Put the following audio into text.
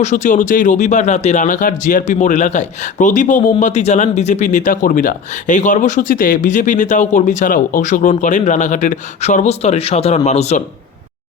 কর্মসূচি অনুযায়ী রবিবার রাতে রানাঘাট জিআরপি মোড় এলাকায় প্রদীপ ও মোমবাতি জ্বালান বিজেপি নেতা কর্মীরা। এই কর্মসূচিতে বিজেপি নেতা ও কর্মী ছাড়াও অংশগ্রহণ করেন রানাঘাটের সর্বস্তরের সাধারণ মানুষজন।